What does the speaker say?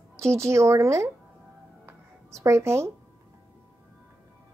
GG Ornament, spray paint.